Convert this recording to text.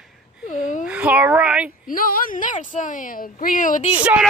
All right? No, I'm never signing an agreement with you. Shut